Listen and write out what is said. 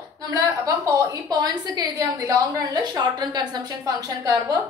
നമ്മൾ അപ്പം ഈ പോയിന്റ്സ് ഒക്കെ എഴുതിയാൽ മതി. Long റണ്ണിൽ short run consumption function curve.